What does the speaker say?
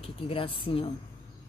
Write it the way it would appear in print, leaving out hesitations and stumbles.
Aqui que gracinha, ó.